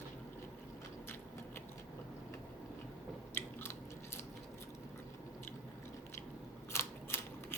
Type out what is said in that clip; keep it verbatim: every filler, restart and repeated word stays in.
(no speech)